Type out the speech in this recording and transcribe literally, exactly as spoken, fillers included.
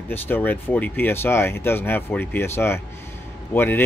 This still read forty P S I. It doesn't have forty P S I. What it